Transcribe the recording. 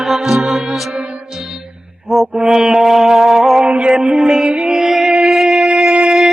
6 โมงเย็นนี้